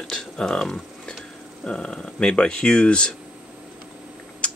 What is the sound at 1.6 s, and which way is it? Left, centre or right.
Speech, centre.